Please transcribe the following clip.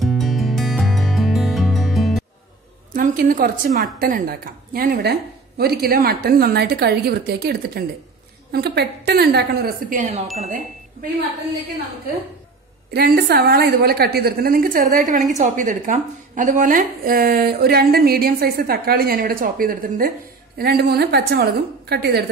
നമുക്കിന്ന് കുറച്ച് മട്ടൺ ഉണ്ടാക്കാം. ഞാനിവിടെ 1 കിലോ മട്ടൺ നന്നായിട്ട് കഴുകി വൃത്തിയാക്കി എടുത്തിട്ടുണ്ട്. നമുക്ക് പെട്ടെന്ന് ഉണ്ടാക്കുന്ന റെസിപ്പിയാണ് ഞാൻ നോക്കണത്. അപ്പൊ ഈ മട്ടണിലേക്ക് നമുക്ക് 2 സവാള ഇതുപോലെ കട്ട് ചെയ്തെടുത്തിട്ടുണ്ട്. നിങ്ങൾക്ക് ചെറുതായിട്ട് വേണമെങ്കിൽ ചോപ്പ് ചെയ്തെടുക്കാം. അതുപോലെ ഒരു 2 മീഡിയം സൈസ് തക്കാളി ഞാനിവിടെ ചോപ്പ് ചെയ്തെടുത്തിട്ടുണ്ട്. 2-3 പച്ചമുളകും കട്ട് ചെയ്തെടുത്തിട്ടുണ്ട്.